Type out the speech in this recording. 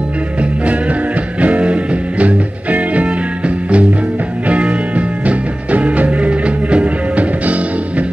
(no speech)